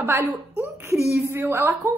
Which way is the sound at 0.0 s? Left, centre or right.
Right.